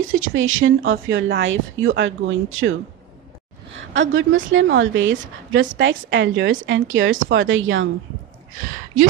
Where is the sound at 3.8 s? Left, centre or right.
Right.